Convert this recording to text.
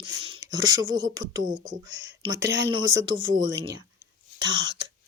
грошового потоку, матеріального задоволення. Так.